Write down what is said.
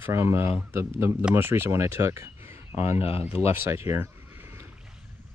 From the most recent one I took on the left side here.